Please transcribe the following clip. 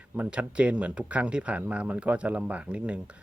มันชัดเจนเหมือนทุกครั้งที่ผ่านมามันก็จะลำบากนิดนึง